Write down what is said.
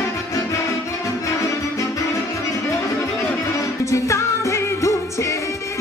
Ce tare dulce.